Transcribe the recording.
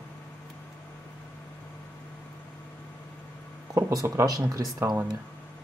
Корпус украшен кристаллами.